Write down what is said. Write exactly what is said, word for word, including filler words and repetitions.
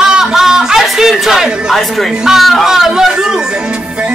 Uh, uh, ice cream truck. Ice cream. Uh, uh, little noodles.